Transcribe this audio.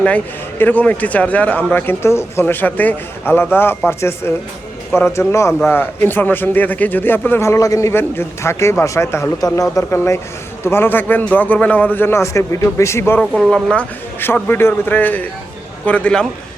নাই, এরকম একটি চার্জার আমরা কিন্তু ফোনের সাথে আলাদা পারচেস করার জন্য আমরা ইনফরমেশন দিয়ে থাকি। যদি আপনাদের ভালো লাগে নেবেন, যদি থাকে বাসায় তাহলে তো আর নেওয়ার দরকার নাই। তো ভালো থাকবেন, দোয়া করবেন আমাদের জন্য। আজকের ভিডিও বেশি বড় করলাম না, শর্ট ভিডিওর ভিতরে করে দিলাম।